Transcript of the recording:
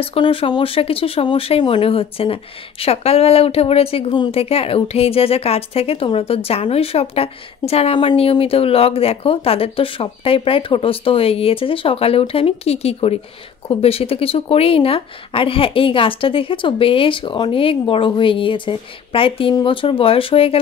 কোনো সমস্যা, কিছু সমস্যাই মনে হচ্ছে না। সকালবেলা উঠে পড়েছি ঘুম থেকে, আর উঠেই যা যা কাজ থাকে তোমরা তো জানোই সবটা। যারা আমার নিয়মিত ব্লগ দেখো তাদের তো সবটাই প্রায় ঠোঁটস্থ হয়ে গিয়েছে যে সকালে উঠে আমি কি কি করি। খুব বেশি তো কিছু করিই না। আর হ্যাঁ, এই গাছটা দেখেছো, বেশ অনেক বড় হয়ে গিয়েছে, প্রায় 3 বছর বয়স হয়ে গেল।